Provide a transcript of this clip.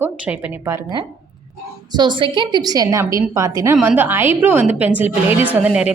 Try பண்ணி பாருங்கள். So second tips என்ன அப்படின்னு பார்த்தீங்கன்னா, நம்ம வந்து ஐப்ரோ வந்து பென்சில், இப்போ லேடிஸ் வந்து நிறைய